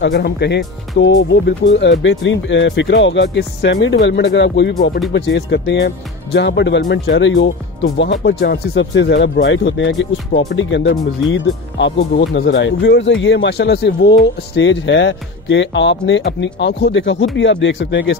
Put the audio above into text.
अगर हम कहें तो वो बिल्कुल बेहतरीन फ़िक्रा होगा कि सेमी डेवलपमेंट अगर आप कोई भी प्रॉपर्टी परचेज़ करते हैं जहां पर डेवलपमेंट चल रही हो तो वहां पर चांसेस सबसे ज़्यादा ब्राइट होते हैं कि उस प्रॉपर्टी के अंदर मज़ीद आपको ग्रोथ नज़र आए। व्यूअर्स, ये माशाल्लाह से वो स्टेज है कि आपने अपनी आंखों देखा, खुद भी आप देख सकते हैं कि।